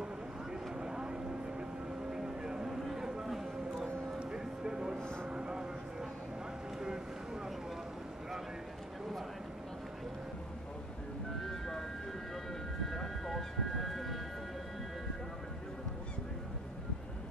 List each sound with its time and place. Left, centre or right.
0.5 s vehicle: centre
2.9 s a sound: centre
4.2 s music: centre
4.9 s vehicle: centre
5.3 s vehicle: centre
11.4 s music: centre
12.9 s a sound: centre